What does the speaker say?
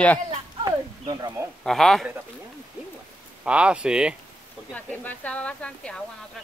Don Ramón. Ajá. Pero esta piña es antigua. Ah, sí. Aquí pasaba bastante agua en otra.